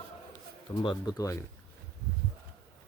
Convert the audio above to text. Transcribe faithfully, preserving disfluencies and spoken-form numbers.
ತುಂಬ ಅದ್ಭುತವಾಗಿದೆ.